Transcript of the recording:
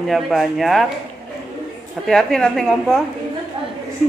Banyak. Hati-hati nanti ngompol.